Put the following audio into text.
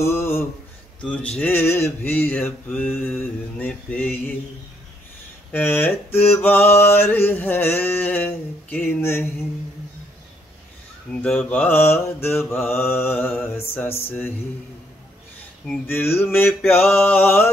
तुझे भी अपने पे ये एतबार है कि नहीं, दबा दबा सा सही दिल में प्यार।